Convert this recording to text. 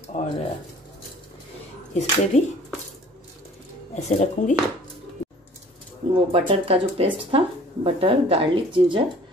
और इस पे भी ऐसे रखूँगी। वो बटर का जो पेस्ट था, butter, garlic, ginger.